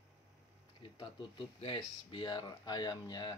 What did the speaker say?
Kita tutup guys biar ayamnya